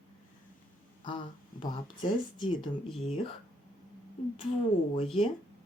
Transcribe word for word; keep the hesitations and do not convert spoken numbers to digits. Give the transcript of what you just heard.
А бабця з дідом їх двоє.